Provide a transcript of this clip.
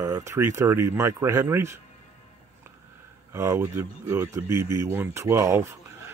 330 microhenries with the BB112.